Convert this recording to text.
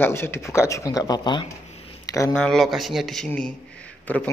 Nggak usah dibuka juga nggak apa-apa, karena lokasinya di sini. Berhubung.